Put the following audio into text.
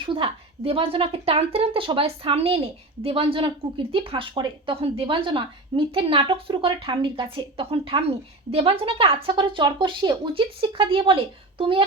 সুধা দেবাঞ্জনাকে টানতে টানতে সবাই সামনে এনে দেবাঞ্জনার কুকীর্তি ফাঁস করে। তখন দেবাঞ্জনা মিথ্যে নাটক শুরু করে ঠাম্মির কাছে। তখন ঠাম্মি দেবাঞ্জনাকে আচ্ছা করে চড় কষিয়ে উচিত শিক্ষা দিয়ে বলে, তুমি।